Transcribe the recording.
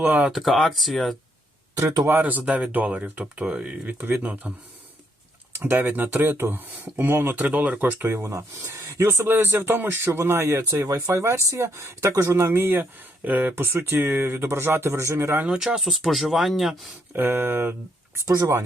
Така акція: три товари за 9 доларів. Тобто, відповідно, там 9 на 3, то умовно 3 долари коштує вона. І особливість є в тому, що вона є, це Wi-Fi версія, і також вона вміє, по суті, відображати в режимі реального часу споживання.